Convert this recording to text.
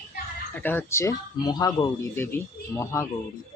এটা হচ্ছে মহাগৌরী দেবী, মহাগৌরী।